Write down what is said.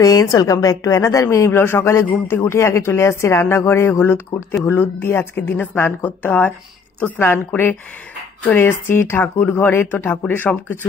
Friends, welcome back to another mini blog. সকালে ঘুম থেকে উঠে আগে চলে আসছি রান্নাঘরে হলুদ করতে। হলুদ দিয়ে আজকের দিনে স্নান করতে হয়, তো স্নান করে চলে এসেছি ঠাকুর ঘরে। তো ঠাকুরের সব কিছু।